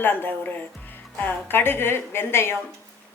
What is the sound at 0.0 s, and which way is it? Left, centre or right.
Speech, left.